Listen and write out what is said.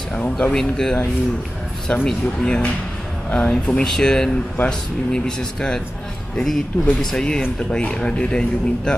Orang kahwin ke, you submit you punya information, pass you punya business card. Jadi itu bagi saya yang terbaik rather than you minta.